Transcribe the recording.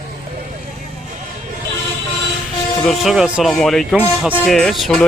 দর্শক আসসালামু আলাইকুম। আজকে 16।